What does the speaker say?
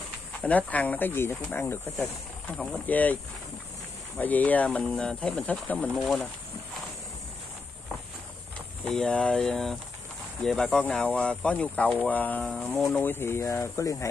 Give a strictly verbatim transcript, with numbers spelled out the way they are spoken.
Con ếch ăn nó cái gì nó cũng ăn được hết trơn, nó không có chê. Bởi vì mình thấy mình thích nó mình mua nè. Thì về bà con nào có nhu cầu mua nuôi thì có liên hệ.